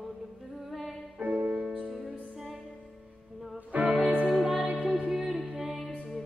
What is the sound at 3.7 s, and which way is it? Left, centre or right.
Music, right.